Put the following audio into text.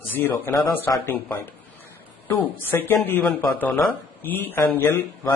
0, ஏன்னா தான் starting point. 2 second event பார்த்தோம்னா E and L.